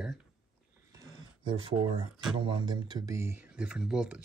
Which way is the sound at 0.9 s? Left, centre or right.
Centre.